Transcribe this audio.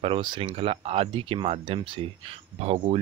पर्वत श्रृंखला आदि के माध्यम से भौगोलिक।